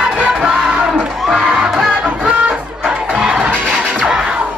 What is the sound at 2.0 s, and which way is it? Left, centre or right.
Music, right.